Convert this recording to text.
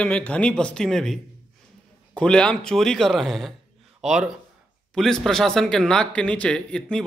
में घनी बस्ती में भी खुलेआम चोरी कर रहे हैं और पुलिस प्रशासन के नाक के नीचे इतनी।